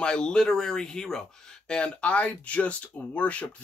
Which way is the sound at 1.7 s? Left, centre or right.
Left.